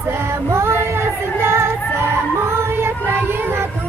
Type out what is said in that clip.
Це моя земля, це моя країна.